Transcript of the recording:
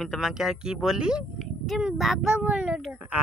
আমি তোমাকে আর কি বলি? তুমি বাবা বলো তো।